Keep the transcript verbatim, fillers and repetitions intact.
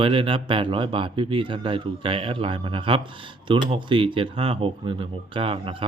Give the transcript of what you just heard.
ไว้เลยนะ แปดร้อย บาท พี่ๆท่านใดถูกใจ add ไลน์มานะครับ ศูนย์ หก สี่ เจ็ด ห้า หก หนึ่ง หนึ่ง หก เก้า นะครับ